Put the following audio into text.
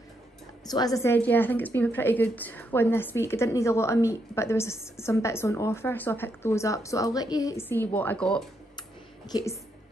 So as I said, yeah, I think it's been a pretty good one this week. I didn't need a lot of meat, but there was some bits on offer, so I picked those up. So I'll let you see what I got in case.